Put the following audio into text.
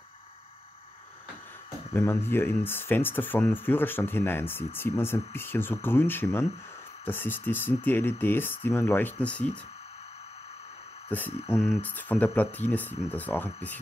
Wenn man hier ins Fenster von Führerstand hineinsieht, sieht man es ein bisschen so grün schimmern. Das sind die LEDs, die man leuchten sieht. Und von der Platine sieht man das auch ein bisschen.